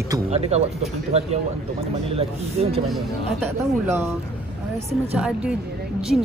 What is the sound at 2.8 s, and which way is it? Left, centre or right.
A woman's voice, centre.